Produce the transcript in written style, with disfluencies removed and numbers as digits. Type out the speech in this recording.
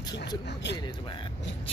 تلموتين يا جماعة.